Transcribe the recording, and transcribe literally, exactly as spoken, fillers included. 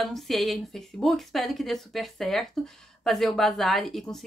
Anunciei aí no Facebook, espero que dê super certo fazer o bazar e conseguir.